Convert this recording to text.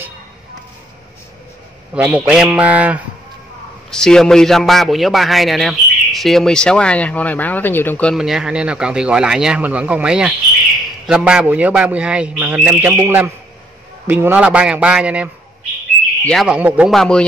Và một em Xiaomi RAM 3 bộ nhớ 32 nè anh em, Xiaomi 6A nha, con này bán rất là nhiều trong kênh mình nha, anh em nào cần thì gọi lại nha, mình vẫn còn máy nha. RAM 3 bộ nhớ 32, màn hình 5.45, pin của nó là 3300 nha anh em. Giá vẫn 1430.